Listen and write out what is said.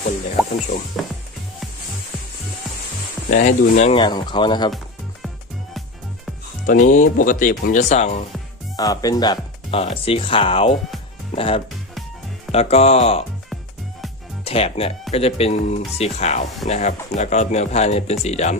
คนเลยครับท่านผู้ชม และให้ดูเนื้องานของเขานะครับ ตัวนี้ปกติผมจะสั่งเป็นแบบสีขาวนะครับ แล้วก็ แถบเนี่ยก็จะเป็นสีขาวนะครับ แล้วก็เนื้อผ้าเนี่ยเป็นสีดำ